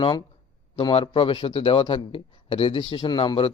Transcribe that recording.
নং তোমার প্রবেশপত্রে দেওয়া থাকবে, রেজিস্ট্রেশন নাম্বারও।